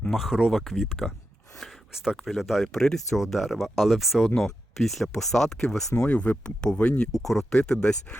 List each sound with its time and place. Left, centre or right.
0.1 s speech: centre
1.5 s a sound: centre
2.1 s speech: centre
6.1 s speech: centre
7.2 s speech: centre